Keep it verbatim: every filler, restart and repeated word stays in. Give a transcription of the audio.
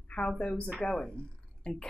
how those are going? And